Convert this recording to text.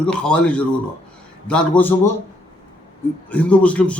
ఖవాలీ జరుగును. దానికోసము హిందూ ముస్లిం.